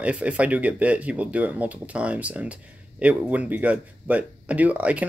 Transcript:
If I do get bit, he will do it multiple times, and it wouldn't be good. But I can.